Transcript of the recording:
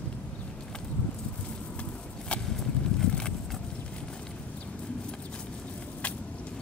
(no speech)